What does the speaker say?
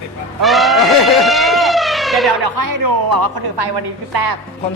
เออเดี๋ยวค่อยให้ดูว่าคนถือไฟวันนี้คือแซ่บ คน